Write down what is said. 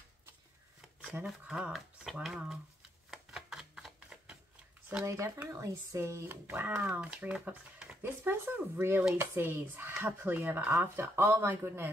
Ten of Cups. Wow. So they definitely see, wow, Three of Cups. This person really sees happily ever after. Oh my goodness.